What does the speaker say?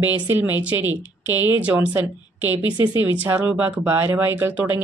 Basil Mecheri, KA Johnson, KPCC Vichar Vibhag ഭാരവാഹികൾ തുടങ്ങിയ.